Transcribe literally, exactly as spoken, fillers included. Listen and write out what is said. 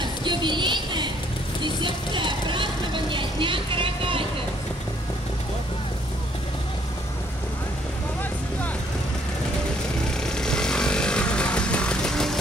Юбилейное десятое празднование Дня каракатиц.